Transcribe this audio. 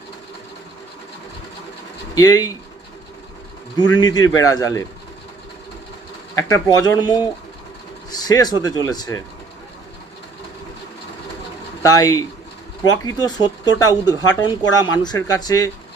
এই দুর্নীতির বেড়াজালে একটা প্রজন্ম শেষ হতে চলেছে। তাই প্রকৃত সত্যটা উদ্ঘাটন করা মানুষের কাছে।